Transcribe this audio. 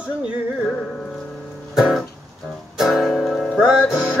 Years, bright.